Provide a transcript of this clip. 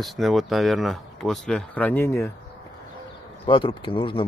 Вот, наверное, после хранения патрубки нужно